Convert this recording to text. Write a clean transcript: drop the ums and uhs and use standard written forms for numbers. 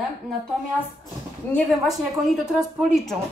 Natomiast nie wiem właśnie, jak oni to teraz policzą.